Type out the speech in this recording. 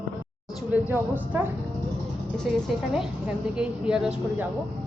চুলের যে অবস্থা, এসে গেছে এখানে, এখান থেকেই হেয়ার ওয়াশ করে যাব।